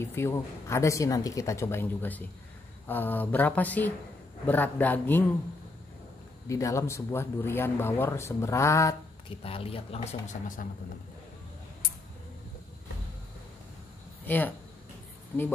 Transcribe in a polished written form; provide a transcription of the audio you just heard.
Review ada sih, nanti kita cobain juga sih. Berapa sih berat daging di dalam sebuah durian bawor seberat? Kita lihat langsung sama-sama teman-teman. Ya, ini.